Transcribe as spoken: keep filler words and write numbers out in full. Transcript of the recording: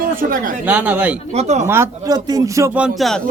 পনেরোশো টাকা। না না ভাই, কত? মাত্র তিনশো পঞ্চাশ।